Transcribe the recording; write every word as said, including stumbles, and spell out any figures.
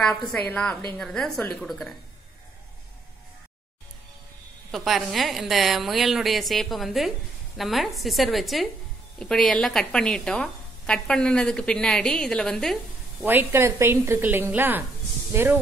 Craft செய்யலாம் அப்படிங்கிறத சொல்லி கொடுக்குறேன். இப்போ பாருங்கள், இந்த முயலினுடைய ஷேப்பை வந்து நம்ம சிசர் வச்சு இப்படி எல்லாம் கட் பண்ணிட்டோம். கட் பண்ணினதுக்கு பின்னாடி இதில் வந்து white colour paint இருக்கு இல்லைங்களா, வெறும்.